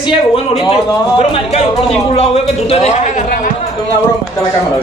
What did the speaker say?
Ciego, bueno, listo. No, pero marica, yo por ningún lado veo que tú te dejas agarrar nada. Esto es una broma, está la cámara.